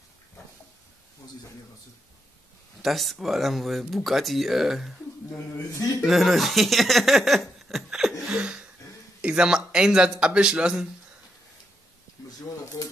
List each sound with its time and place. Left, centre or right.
2.8 s speech: centre
5.7 s a man's voice: left
6.0 s speech: centre
8.4 s a sound: centre
9.2 s speech: centre